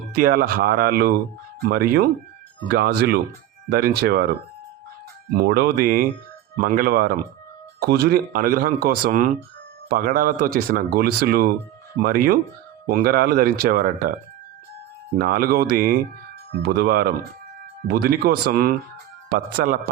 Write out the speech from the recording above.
ముత్యాల హారాలు మరియు గాజులు ధరించేవారు. మూడవది మంగళవారం. కుజుని అనుగ్రహం కోసం పగడాలతో చేసిన గొలుసులు మరియు ఉంగరాలు ధరించేవారట. నాలుగవది బుధవారం. బుధుని కోసం పచ్చల.